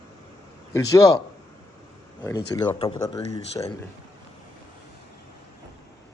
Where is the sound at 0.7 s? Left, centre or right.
Centre.